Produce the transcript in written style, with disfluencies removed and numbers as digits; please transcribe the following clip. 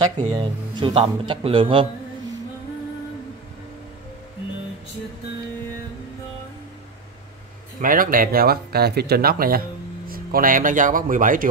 Thì sưu tầm chất lượng hơn. Máy rất đẹp nha bác, cái phía trên nóc này nha. Con này em đang giao bác 17 triệu.